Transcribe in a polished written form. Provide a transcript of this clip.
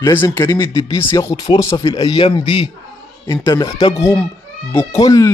لازم كريم الدبيس ياخد فرصة في الأيام دي، انت محتاجهم بكل.